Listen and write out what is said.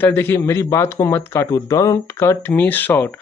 देखिए, मेरी बात को मत काटो, don't cut me short.